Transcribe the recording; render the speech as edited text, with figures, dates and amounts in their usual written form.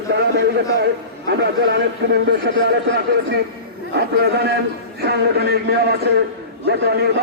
ধারাবাহিকতায় আমরা জেলা নেতৃবৃন্দের সাথে আলোচনা করেছি। আপনারা জানেন, সাংগঠনিক নিয়ম আছে, গত নির্বাচন।